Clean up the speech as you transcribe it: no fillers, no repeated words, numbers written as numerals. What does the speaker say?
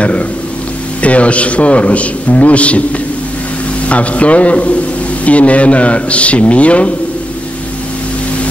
Εωσφόρος, lucid. Αυτό είναι ένα σημείο.